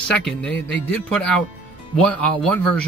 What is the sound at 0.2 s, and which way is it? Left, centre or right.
Speech, centre.